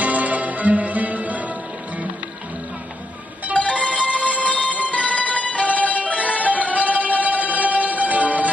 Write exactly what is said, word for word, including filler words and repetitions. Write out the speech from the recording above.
(no speech)